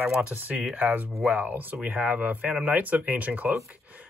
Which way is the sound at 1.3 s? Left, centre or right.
Right.